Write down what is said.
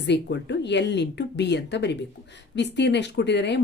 Equal to L into B ಅಂತ ಬರಿಬೇಕು. ವಿಸ್ತೀರ್ಣ ಎಷ್ಟು ಕೊಟ್ಟಿದ್ದಾರೆ?